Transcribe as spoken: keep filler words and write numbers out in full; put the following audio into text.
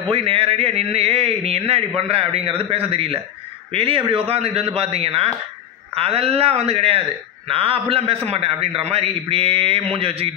போய் நேரடியாக நின்று ஏய் நீ என்ன அடி பண்ணுற அப்படிங்கிறது பேச தெரியல. வெளியே அப்படி உட்காந்துக்கிட்டு வந்து பார்த்தீங்கன்னா அதெல்லாம் வந்து கிடையாது, நான் அப்படிலாம் பேச மாட்டேன் அப்படின்ற மாதிரி இப்படியே மூஞ்ச வச்சுக்கிட்டு.